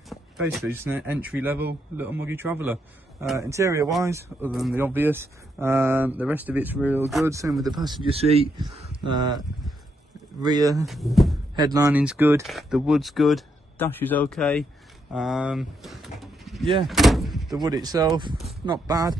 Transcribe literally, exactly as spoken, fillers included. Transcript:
Basically just an entry level little muggy traveller. Uh, interior wise, other than the obvious, um, the rest of it's real good. Same with the passenger seat. Uh, rear headlining's good, the wood's good, dash is okay. Um, yeah, the wood itself, not bad.